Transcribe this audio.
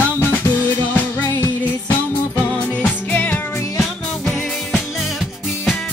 I'm a good old lady, so move on, it's scary. I'm not where you left me.